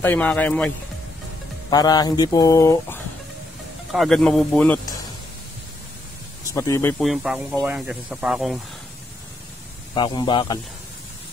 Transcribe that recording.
Tayo mga ka-MY, para hindi po kaagad mabubunot. Mas matibay po yung pakong kawayan kaysa sa pakong bakal.